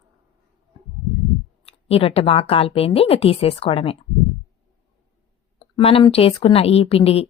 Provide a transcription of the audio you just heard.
ఈ రొట్టె బాగా కాలిపోయింది, ఇంకా తీసేసుకోవడమే. మనం చేసుకున్న ఈ పిండి.